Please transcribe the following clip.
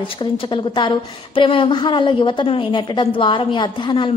పరిష్కరించగలుగుతారు. ప్రేమ వ్యవహారాల్లో యువతను నెట్టడం ద్వారా మీ అధ్యయనాలు.